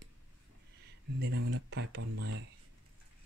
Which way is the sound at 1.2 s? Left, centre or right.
Right.